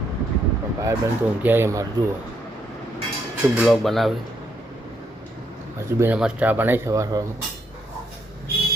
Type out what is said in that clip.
પણ ભાઈ બહેન તો ઊંઘ્યા મારે. જુઓ શું બ્લોગ બનાવે. હજુ બેન અમારે ચા બનાવી સવાર સવારમાં.